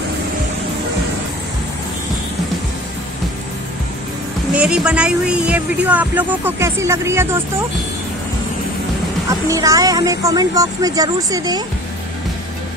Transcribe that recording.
मेरी बनाई हुई ये वीडियो आप लोगों को कैसी लग रही है दोस्तों, अपनी राय हमें कमेंट बॉक्स में ज़रूर से दें।